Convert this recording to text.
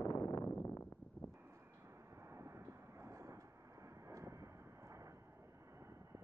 (no speech)